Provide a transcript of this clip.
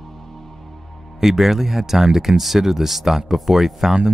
He barely had time to consider this thought before he found